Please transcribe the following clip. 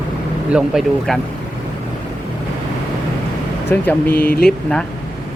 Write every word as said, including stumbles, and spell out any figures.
ลงไปดูกัน ซึ่งจะมีลิฟต์นะ